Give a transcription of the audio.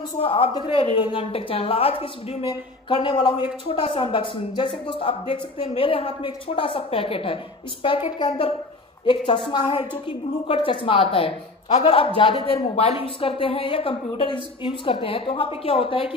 दोस्तों आप देख रहे हैं रंजन टेक चैनल। आज के इस वीडियो में करने वाला हूँ एक छोटा सा अनबॉक्सिंग। जैसे दोस्तों आप देख सकते हैं मेरे हाथ में एक छोटा सा पैकेट है। इस पैकेट के अंदर एक चश्मा है जो कि ब्लू कट चश्मा आता है। अगर आप ज़्यादा देर मोबाइल यूज़ करते हैं या कंप्यूटर यूज़ करते हैं तो वहाँ पे क्या होता है कि